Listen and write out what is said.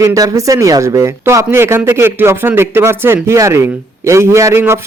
ইন্টারফেসে নিয়ে আসবে। তো আপনি এখান থেকে একটি অপশন দেখতে পাচ্ছেন হিয়ারিং। এই হিয়ারিং।